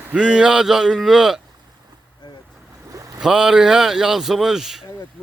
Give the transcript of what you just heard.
Dünyaca ünlü, tarihe yansımış.